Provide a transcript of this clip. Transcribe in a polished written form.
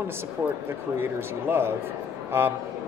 To support the creators you love.